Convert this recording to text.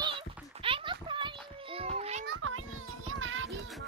I'm a party you. I'm a party you.